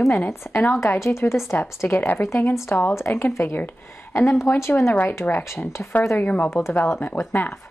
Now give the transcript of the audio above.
Minutes, and I'll guide you through the steps to get everything installed and configured, and then point you in the right direction to further your mobile development with MAF.